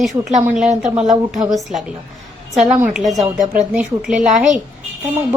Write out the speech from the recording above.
उठला म्हणल्यानंतर मला उठावंच लागलं. चला म्हटलं, जाऊ द्या, प्रज्ञेश उठलेला आहे तर मग.